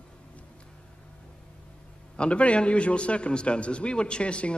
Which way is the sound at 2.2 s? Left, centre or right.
Left.